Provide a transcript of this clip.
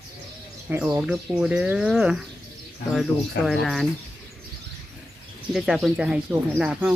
ให้ออกเด้อปูเด้อ ซอยลูกซอยหลาน เดี๋ยวจะเพิ่นจะให้โชคให้ลาภเฮา